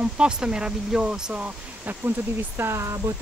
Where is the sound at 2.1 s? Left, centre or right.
Right.